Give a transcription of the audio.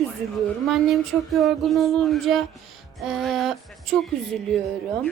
Üzülüyorum. Annem çok yorgun olunca çok üzülüyorum.